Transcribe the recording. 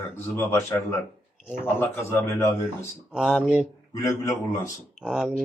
Kızıma başarılar. Allah kaza bela vermesin. Amin. Güle güle kullansın. Amin.